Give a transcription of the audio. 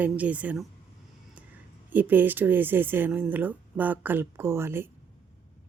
చేశాను. ఈ పేస్ట్ వేసేసాను. ఇందులో బాగా కలుపుకోవాలి.